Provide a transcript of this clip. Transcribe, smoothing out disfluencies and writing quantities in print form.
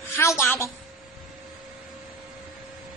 Hi, Daddy.